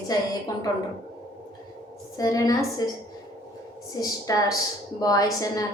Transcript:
చేయకుంటుండ్రు. సరేనా sisters, boys అయినా.